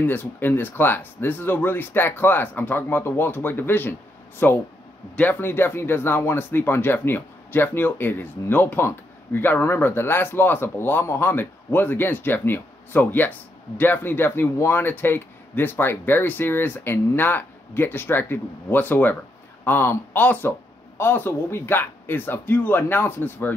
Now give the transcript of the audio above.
In this class. This is a really stacked class. I'm talking about the welterweight division. So definitely, definitely does not want to sleep on Geoff Neal. Geoff Neal, it is no punk. You got to remember, the last loss of Belal Muhammad was against Geoff Neal. So yes, definitely, definitely want to take this fight very serious and not get distracted whatsoever. Also, what we got is a few announcements for